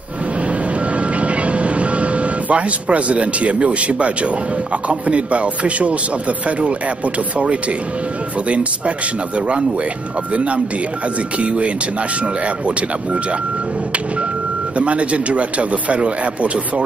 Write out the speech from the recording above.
Vice President Yemi Osinbajo, accompanied by officials of the Federal Airport Authority, for the inspection of the runway of the Nnamdi Azikiwe International Airport in Abuja. The Managing Director of the Federal Airport Authority,